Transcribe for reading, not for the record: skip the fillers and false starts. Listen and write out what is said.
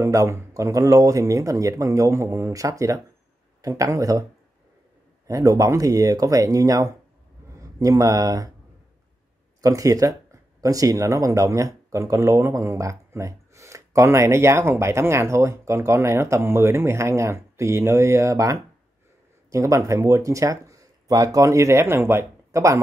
Bằng đồng, còn con lô thì miếng tản nhiệt bằng nhôm hoặc bằng sắt gì đó, trắng trắng vậy thôi. Đấy, độ bóng thì có vẻ như nhau, nhưng mà con thiệt á, con xịn là nó bằng đồng nha, còn con lô nó bằng bạc này. Con này nó giá khoảng 7-8 ngàn thôi, còn con này nó tầm 10 đến 12 ngàn tùy nơi bán, nhưng các bạn phải mua chính xác. Và con IRF này cũng vậy, các bạn.